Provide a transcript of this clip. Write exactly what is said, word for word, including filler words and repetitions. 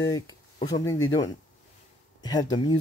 or something. They don't have the music.